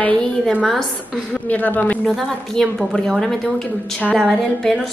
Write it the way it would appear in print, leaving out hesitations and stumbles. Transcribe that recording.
Ahí y demás. Mierda, pa' mí. No daba tiempo porque ahora me tengo que duchar, lavar el pelo.